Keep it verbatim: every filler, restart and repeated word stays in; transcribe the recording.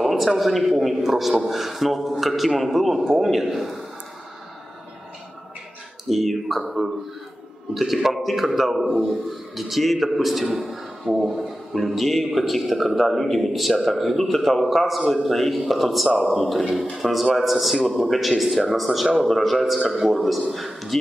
Он себя уже не помнит в прошлом, но каким он был, он помнит. И как бы вот эти понты, когда у детей, допустим, у, у людей у каких-то, когда люди вот себя так ведут, это указывает на их потенциал внутренний. Это называется сила благочестия. Она сначала выражается как гордость.